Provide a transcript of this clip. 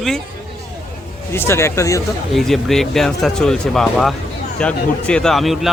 30 টাকা একটা দিয়ে তো। এই যে ব্রেক ড্যান্সটা চলছে, বাবা যা ঘুরছে, এটা আমি উঠলাম।